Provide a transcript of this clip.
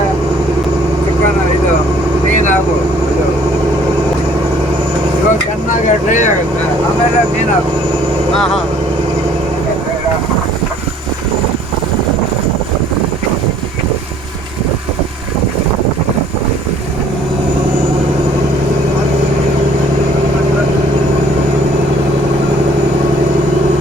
Chicken ಇದು ಮೀನು ಹಾಕೋದು. ಇದು ಇವಾಗ ಚೆನ್ನಾಗಿ ಡ್ರೈ ಆಗುತ್ತೆ, ಆಮೇಲೆ ಮೀನು ಹಾಕೋದು. ಹಾಂ ಹಾಂ.